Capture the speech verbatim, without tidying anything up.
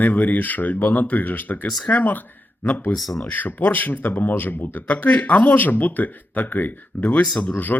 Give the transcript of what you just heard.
Не вирішують, бо на тих же ж таки схемах написано, що поршень в тебе може бути такий, а може бути такий. Дивися, дружочок.